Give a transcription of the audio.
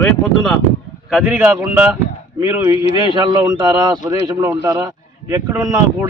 రేపొద్దున కదిరి కాకుండా మీరు విదేశాల్లో ఉంటారా, స్వదేశంలో ఉంటారా, ఎక్కడున్నా కూడా.